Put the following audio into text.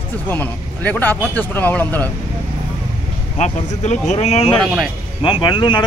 తీసుకోమను, లేకుంటే ఆత్మహత్య చేసుకుంటాం వాళ్ళందరూ. మా పరిస్థితులు ఘోరంగా ఉన్నాయి. మా బండ్లు.